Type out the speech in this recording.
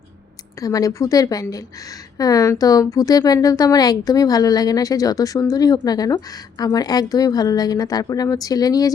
মানে ভূতের প্যান্ডেল। তো ভূতের প্যান্ডেল তো আমার একদমই ভালো লাগে না, সে যত সুন্দরই হোক না কেন আমার একদমই ভালো লাগে না। তারপরে আমার ছেলে নিয়ে।